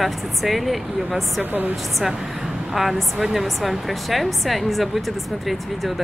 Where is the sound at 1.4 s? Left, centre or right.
Right.